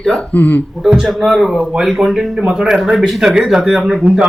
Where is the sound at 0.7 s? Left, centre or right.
Centre.